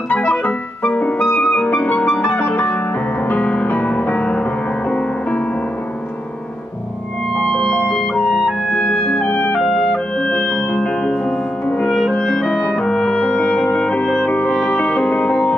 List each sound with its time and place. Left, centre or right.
0.1 s music: left
1.2 s clarinet: left
1.7 s music: left
2.0 s piano: left
7.8 s clarinet: centre
8.7 s clarinet: centre
9.2 s clarinet: left
9.6 s music: centre
10.2 s music: left
10.9 s music: centre
12.1 s clarinet: centre
12.7 s music: centre
13.2 s music: left